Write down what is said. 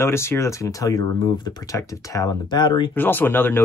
Notice here that's going to tell you to remove the protective tab on the battery. There's also another notice.